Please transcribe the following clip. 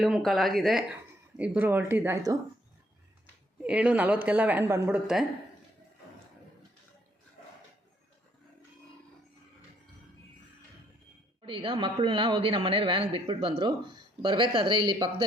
7:45 ಆಗಿದೆ, ಇಬ್ಬರು ಹೊರಟಿದ್ದಾಯಿತು. 7:40ಕ್ಕೆಲ್ಲ ವ್ಯಾನ್ ಬಂದ್ಬಿಡುತ್ತೆ. ನೋಡಿ, ಈಗ ಮಕ್ಕಳನ್ನ ಹೋಗಿ ನಮ್ಮ ಮನೆಯವ್ರು ವ್ಯಾನ್ಗೆ ಬಿಟ್ಬಿಟ್ಟು ಬಂದರು. ಬರಬೇಕಾದ್ರೆ ಇಲ್ಲಿ ಪಕ್ಕದಲ್ಲಿ.